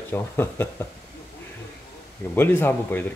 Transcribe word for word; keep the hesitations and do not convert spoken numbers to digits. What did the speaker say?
죠. 이거 멀리서 한번 보여드릴게요.